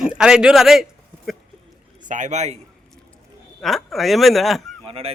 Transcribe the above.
అరే చూడు, అరే. సాయిబాయ్. ఆ? ఏమైందా? మనోడు.